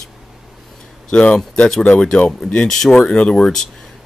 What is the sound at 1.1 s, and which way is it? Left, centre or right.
Speech, left.